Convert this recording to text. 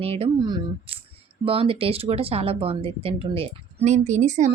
తినేయడం బాగుంది, టేస్ట్ కూడా చాలా బాగుంది తింటుండే. నేను తినేసాను.